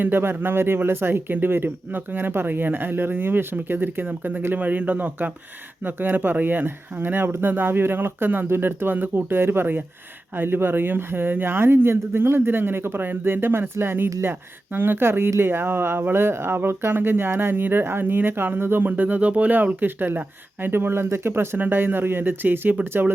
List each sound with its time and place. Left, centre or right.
0.0 s speech: right